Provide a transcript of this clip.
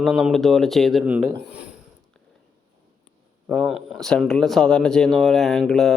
നമ്മളിതുപോലെ ചെയ്തിട്ടുണ്ട്. അപ്പോൾ സെൻറ്ററിൽ സാധാരണ ചെയ്യുന്ന പോലെ ആംഗിൾ.